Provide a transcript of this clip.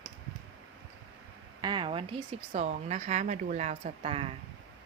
วันที่ 12 นะคะ มาดูลาวสตาร์